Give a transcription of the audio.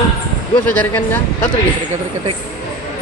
Dua saja jaringannya. Satu lagi, tarik, tarik, tarik.